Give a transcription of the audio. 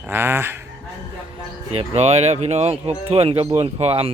เรียบร้อยแล้วพี่น้อง ครบถ้วนกระบวนความ